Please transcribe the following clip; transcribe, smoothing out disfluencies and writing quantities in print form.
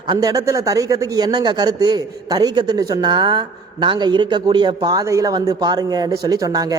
அந்த இடத்துல தரீக்கத்துக்கு என்னங்க கருத்து? தரீக்கத்துன்னு சொன்னா நாங்க இருக்கக்கூடிய பாதையில வந்து பாருங்கன்னு சொல்லி சொன்னாங்க.